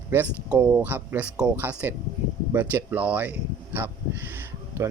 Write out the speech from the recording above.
Let's Go ครับ Let's Go Cassette เบอร์ 700 ครับ ตัว